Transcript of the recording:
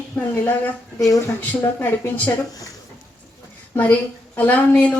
నన్ను ఇలాగా దేవుడు రక్షణలోకి నడిపించారు. మరి అలా నేను.